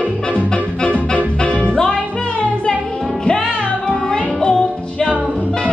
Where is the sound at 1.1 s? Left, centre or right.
Left.